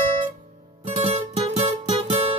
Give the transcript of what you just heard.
(no speech)